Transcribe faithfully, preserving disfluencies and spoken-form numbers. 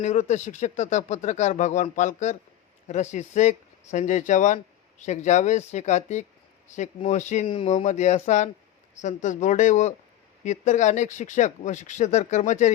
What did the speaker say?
निवृत्त शिक्षक तथा पत्रकार भगवान पालकर, रशीद शेख, संजय चव्हाण, शेख जावेद, शेख आतिक, शेख मोहसिन, मोहम्मद एहसान, संतोष बोर्डे व इतर अनेक शिक्षक व शिक्षकेतर कर्मचारी.